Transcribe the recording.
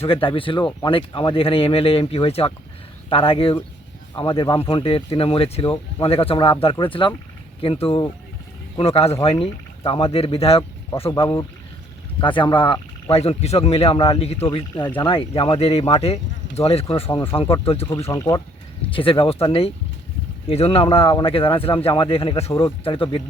কৃষকের দাবি ছিল অনেক, আমাদের এখানে এমএলএ এমপি হয়েছে, তার আগে আমাদের বামফ্রন্টের তৃণমূলের ছিল, ওনাদের কাছে আমরা আবদার করেছিলাম, কিন্তু কোনো কাজ হয়নি। তো আমাদের বিধায়ক অশোকবাবুর কাছে আমরা কয়েকজন কৃষক মিলে আমরা লিখিত জানাই যে আমাদের এই মাঠে জলের কোনো সংকট চলছে, খুবই সংকট, সেচের ব্যবস্থা নেই। এই জন্য আমরা ওনাকে জানাচ্ছিলাম যে আমাদের এখানে একটা সৌরচালিত বিদ্যুৎ।